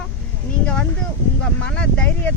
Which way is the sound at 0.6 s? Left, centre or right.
Centre.